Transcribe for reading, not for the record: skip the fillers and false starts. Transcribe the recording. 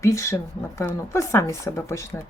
Більше, напевно, ви самі себе почнете.